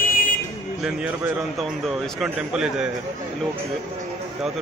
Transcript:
ಇಲ್ಲೇ near by ಇರೋಂಥ ಒಂದು ಇಸ್ಕಾನ್ ಟೆಂಪಲ್ ಇದೆ, ಅಲ್ಲಿ ಹೋಗ್ತೀವಿ. ಯಾವ ಥರ.